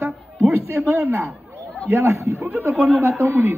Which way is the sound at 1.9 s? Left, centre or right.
Right.